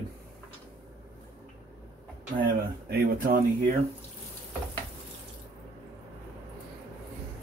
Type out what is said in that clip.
I have a Aiiwatani here.